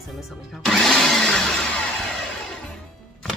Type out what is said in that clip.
ส่วนผสมให้เข้ากัน